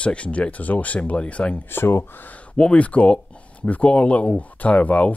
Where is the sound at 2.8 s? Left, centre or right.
Left.